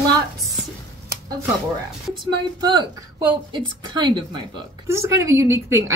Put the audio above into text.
Lots of bubble wrap. It's my book. Well, it's kind of my book. This is kind of a unique thing.